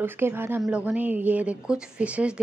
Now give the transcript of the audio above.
उसके बाद हम लोगों ने ये कुछ फिशेस।